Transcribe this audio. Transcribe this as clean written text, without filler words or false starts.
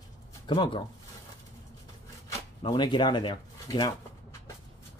Come on, girl. I want to get out of there. Get out.